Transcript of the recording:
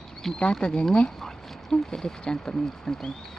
また後でね。うん、じゃあ、レクちゃんとみゆちゃん。